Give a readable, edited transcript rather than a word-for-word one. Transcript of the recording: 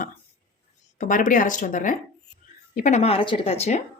இப்போ மறுபடியும் அரைச்சிட்டு வந்துடுறேன். இப்போ நம்ம அரைச்சி எடுத்தாச்சு.